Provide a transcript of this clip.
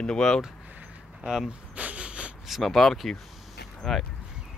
In the world. Smell barbecue. All right.